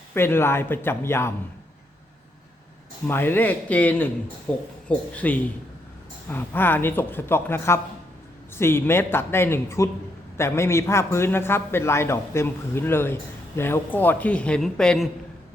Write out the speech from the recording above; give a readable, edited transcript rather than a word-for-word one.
เป็นลายประจำยาม หมายเลข J1664 ผ้านี้ตกสต็อกนะครับ 4 เมตรตัดได้ 1 ชุด แต่ไม่มีผ้าพื้นนะครับ เป็นลายดอกเต็มผืนเลย แล้วก็ที่เห็นเป็น